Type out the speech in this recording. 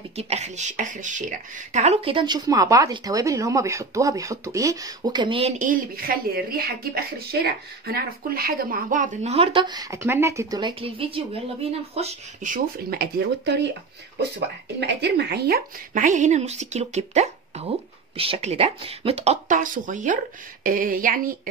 بتجيب آخر الشارع. تعالوا كده نشوف مع بعض التوابل اللي هما بيحطوها، بيحطوا إيه وكمان إيه اللي بيخلي الريحة تجيب آخر الشارع. هنعرف كل حاجة مع بعض النهارده. أتمنى تدوا لايك للفيديو ويلا بينا نخش نشوف المقادير والطريقة. بصوا بقى المقادير معايا هنا نص كيلو كبده اهو بالشكل ده، متقطع صغير، يعني.